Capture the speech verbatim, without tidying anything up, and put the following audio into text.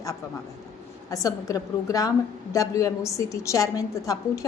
આપવામાં આવ્યા હતા. આ સમગ્ર પ્રોગ્રામ ડબ્લ્યુએમઓ સિટી ચેરમેન તથા પોઠિયા.